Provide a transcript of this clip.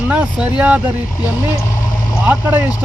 ಸರಿಯಾದ ರೀತಿಯಲ್ಲಿ ಆ ಕಡೆ ಎಷ್ಟು.